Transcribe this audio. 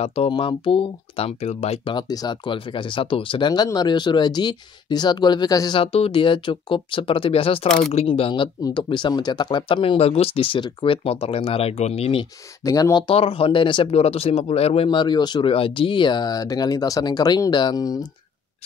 Sato mampu tampil baik banget di saat kualifikasi 1. Sedangkan Mario Suryo Aji di saat kualifikasi 1 dia cukup seperti biasa struggling banget untuk bisa mencetak lap time yang bagus di sirkuit Motorland Aragon ini. Dengan motor Honda NSF 250 RW Mario Suryo Aji ya, dengan lintasan yang kering dan